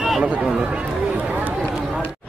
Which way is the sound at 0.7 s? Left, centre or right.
Right.